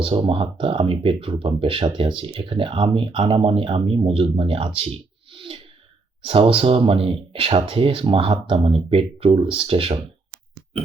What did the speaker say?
সাওয়া মাহাত্তা, আমি পেট্রোল পাম্পের সাথে আছি। এখানে আমি, আনা মানে আমি, মজুদ মানে আছি, সাওয়া সাওয়া মানে সাথে, মাহাত্তা মানে পেট্রোল স্টেশন।